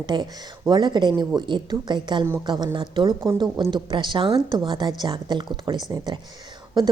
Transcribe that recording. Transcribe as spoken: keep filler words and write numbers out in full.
ಗಂಟೆ ಒಳಗಡೆ ನೀವು ಎದ್ದು ಕೈಕಾಲು ಮುಖವನ್ನು ತೊಳ್ಕೊಂಡು ಒಂದು ಪ್ರಶಾಂತವಾದ ಜಾಗದಲ್ಲಿ ಕೂತ್ಕೊಳ್ಳಿ ಸ್ನೇಹಿತರೆ. ಒಂದು.